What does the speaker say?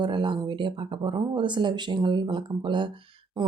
ஒரு long video பார்க்க போகிறோம். ஒரு சில விஷயங்கள் வழக்கம் போல்.